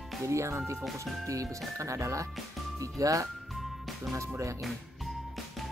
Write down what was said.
Jadi yang nanti fokus untuk dibesarkan adalah 3 tunas muda yang ini.